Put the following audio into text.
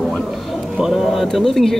But they're living here.